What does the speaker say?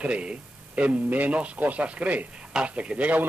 Cree, en menos cosas cree, hasta que llega una